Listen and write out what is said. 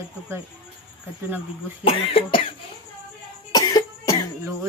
Ito kay kadto nagnegosyo na ko. Luoy.